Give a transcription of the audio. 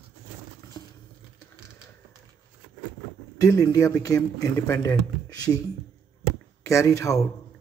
Till India became independent, she carried out